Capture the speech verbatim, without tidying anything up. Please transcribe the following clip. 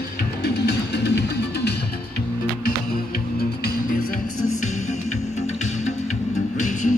Is ecstasy.